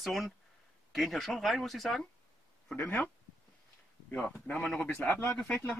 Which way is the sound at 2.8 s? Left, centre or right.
Centre.